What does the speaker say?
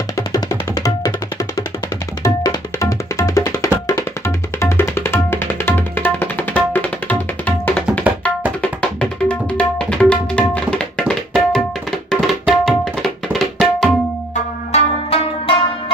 (no speech)